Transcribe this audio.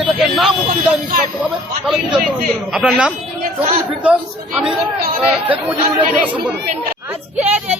এটাকে না মুক্তি দেয় নিঃশর্তভাবে, তাহলে বৃহত্তর আন্দোলন হবে। আপনার নাম? জমির ফিরদৌস, আমি শেখ মুজিবুরের জেলা সম্পাদক। আজকের এই